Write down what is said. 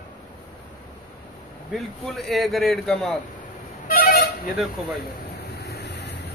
बिल्कुल A grade का माल। ये देखो भाई।